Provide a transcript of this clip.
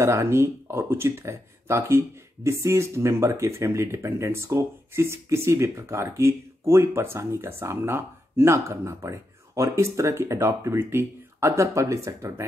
सराहनीय और उचित है, ताकि डिसीज्ड मेंबर के फैमिली डिपेंडेंट्स को किसी भी प्रकार की कोई परेशानी का सामना ना करना पड़े। और इस तरह की adaptability other public sector bank।